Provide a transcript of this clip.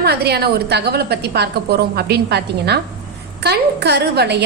மாதிரியான ஒரு தகவலை பத்தி பார்க்க போறோம் அப்படின்னு பாத்தீங்கன்னா, கண் கருவளையம்.